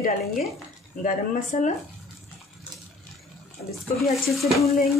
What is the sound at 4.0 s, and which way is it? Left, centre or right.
Speech, centre.